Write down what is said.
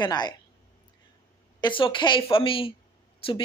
Can I? It's okay for me to be.